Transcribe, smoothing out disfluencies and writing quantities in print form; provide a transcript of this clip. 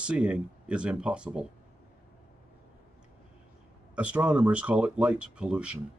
Seeing is impossible. Astronomers call it light pollution.